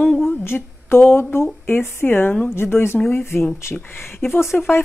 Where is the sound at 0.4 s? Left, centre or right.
Left.